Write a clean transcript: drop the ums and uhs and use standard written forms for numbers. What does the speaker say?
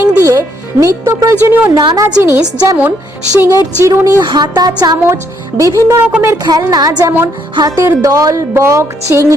দিয়ে নিত্য প্রয়োজনীয় নানা জিনিস যেমন শিঙের চিরুনি, হাতা, চামচ, বিভিন্ন রকমের খেলনা যেমন হাতের দল, বক, চিংড়ি।